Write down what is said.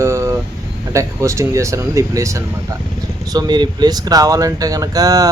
అంటే హోస్టింగ్ చేశారనేది ఈ ప్లేస్ అనమాట. సో మీరు ఈ ప్లేస్కి రావాలంటే కనుక.